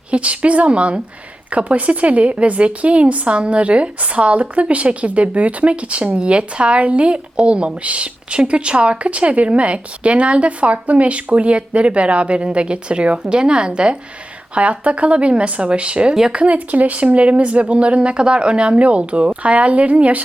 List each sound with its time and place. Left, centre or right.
0.1 s a woman's voice: right